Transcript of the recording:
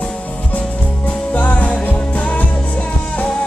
Biding my time.